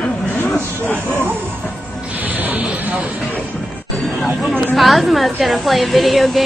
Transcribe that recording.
Cosmo's gonna play a video game.